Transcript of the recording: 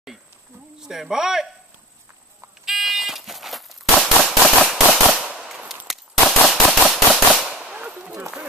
Stand by.